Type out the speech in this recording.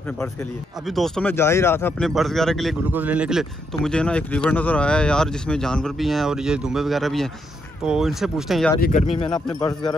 अपने बर्ड्स के लिए। अभी दोस्तों मैं जा ही रहा था अपने बर्ड्स वगैरह के लिए ग्लूकोज लेने के लिए, तो मुझे ना एक रिवर नज़र आया है यार, जिसमें जानवर भी हैं और ये दुम्बे वगैरह भी हैं। तो इनसे पूछते हैं यार ये गर्मी में ना अपने बर्ड्स वगैरह।